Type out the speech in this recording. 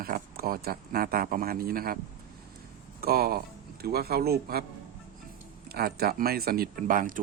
นะครับ ก็จะหน้าตาประมาณนี้นะครับ ก็ถือว่าเข้ารูปครับ อาจจะไม่สนิทเป็นบางจุด